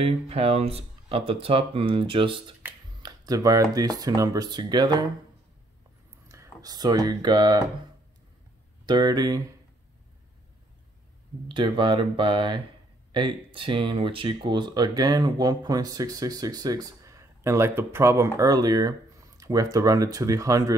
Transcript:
Pounds at the top, and then just divide these two numbers together. So you got 30 divided by 18, which equals again 1.6666. And like the problem earlier, we have to round it to the hundreds.